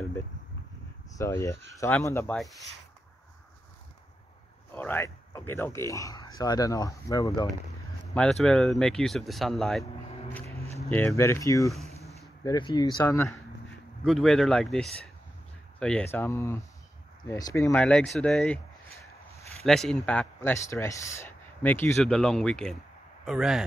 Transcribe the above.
Little bit. So yeah, so I'm on the bike. All right, okie dokie. So I don't know where we're going. Might as well make use of the sunlight. Yeah, very few sun, good weather like this. So yes, I'm spinning my legs today. Less impact, less stress. Make use of the long weekend. All right.